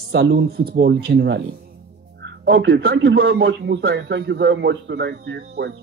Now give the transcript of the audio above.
Salone futbɔl generally? Okay, thank you very much, Musa, and thank you very much to 98.